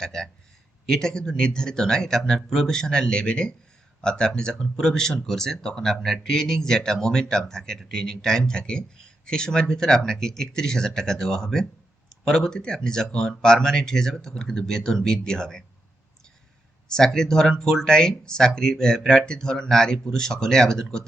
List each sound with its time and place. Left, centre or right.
0.0 s a man's voice: centre
16.9 s a man's voice: centre